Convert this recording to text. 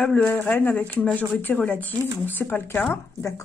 Le RN avec une majorité relative. Bon, c'est pas le cas, d'accord.